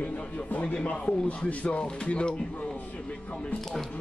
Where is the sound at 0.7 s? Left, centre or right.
Left.